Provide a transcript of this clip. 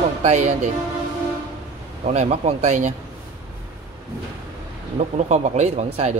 Vân tay anh chị. Con này mất vân tay nha. Nút nút không vật lý thì vẫn xài được.